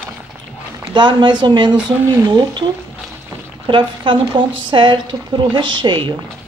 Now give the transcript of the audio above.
Dar mais ou menos um minuto para ficar no ponto certo para o recheio.